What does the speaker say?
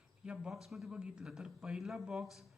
या बॉक्समध्ये बघितलं तर पहिला बॉक्स.